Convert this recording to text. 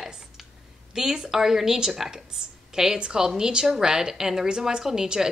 These are your NingXia packets. Okay, it's called NingXia Red, and the reason why it's called NingXia,